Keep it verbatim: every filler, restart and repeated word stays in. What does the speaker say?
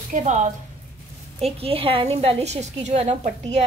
उसके बाद एक ये हैंड एम्बेलिश इसकी जो है ना पट्टी है।